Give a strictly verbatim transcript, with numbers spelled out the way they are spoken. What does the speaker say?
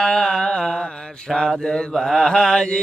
সাদ ভাই।